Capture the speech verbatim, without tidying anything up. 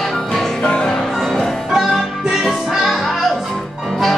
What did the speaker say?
Rock this house.